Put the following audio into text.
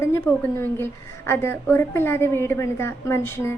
പോകുന്നുവെങ്കിൽ അത് ഉറപ്പില്ലാതെ വീട് പണിത മനുഷ്യന്